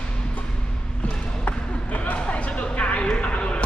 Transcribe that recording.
出到界都打到。